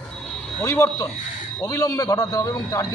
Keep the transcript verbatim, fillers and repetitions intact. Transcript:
পরিবর্তন অবিলম্বে ঘটাতে হবে এবং তার।